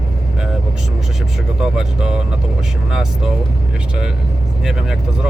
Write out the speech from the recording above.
Bo muszę się przygotować na tą 18. Jeszcze nie wiem, jak to zrobić.